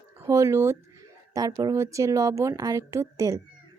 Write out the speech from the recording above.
হলুদ, তারপর হচ্ছে লবণ আর একটু তেল।